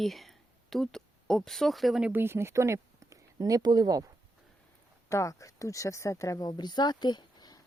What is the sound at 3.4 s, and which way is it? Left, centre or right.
Speech, right.